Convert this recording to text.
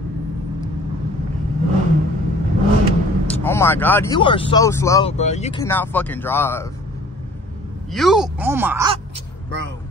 Oh my God, you are so slow, bro. You cannot fucking drive. You, oh my, bro.